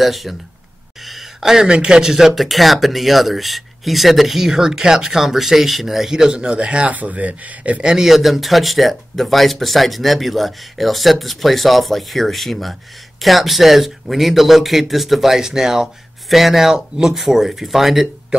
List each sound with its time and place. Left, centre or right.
0.0 s speech: centre
1.0 s a sound: centre
1.4 s speech: centre
6.3 s speech: right
6.9 s speech: right
7.8 s speech: centre